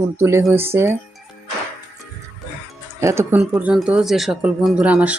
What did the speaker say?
তুলতুলে হয়েছে। এতক্ষণ পর্যন্ত যে সকল বন্ধুরা আমার